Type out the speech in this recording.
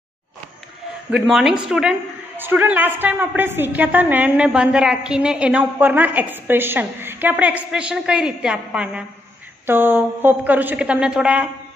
Good morning, student. Student, last time આપણે શીખ્યા હતા નયનને બંધ રાખીને એના ઉપરના એક્સપ્રેશન, કે આપણે એક્સપ્રેશન કઈ રીતે આપવાના. તો હોપ કરું છું કે તમને થોડા.